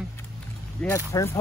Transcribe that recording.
Yes, turn.